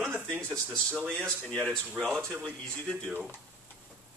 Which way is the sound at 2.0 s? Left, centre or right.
Centre.